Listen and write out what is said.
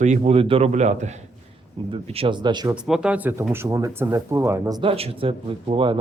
То їх будуть доробляти під час здачі в експлуатацію, тому що це не впливає на здачу, це впливає на